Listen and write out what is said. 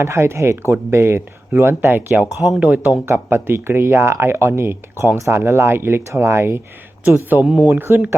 ไทเทรตกรดเบสล้วนแต่เกี่ยวข้องโดยตรงกับปฏิกิริยาไอออนิกของสารละลายอิเล็กโทรไลต์ จุดสมมูลขึ้น